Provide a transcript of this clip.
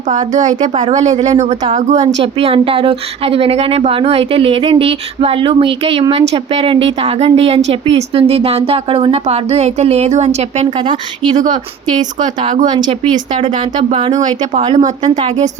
పార్థు అయితే పర్వాలేదులే నువ్వు తాగు అని చెప్పి అంటారు. అది వినగానే భాను అయితే లేదండి వాళ్ళు మీకే ఇమ్మని చెప్పారండి తాగండి అని చెప్పి ఇస్తుంది. దాంతో అక్కడ ఉన్న పార్థు అయితే లేదు అని చెప్పాను కదా ఇదిగో తీసుకో తాగు అని చెప్పి ఇస్తాడు. దాంతో భాను అయితే పాలు మొత్తం తాగేస్తుంది.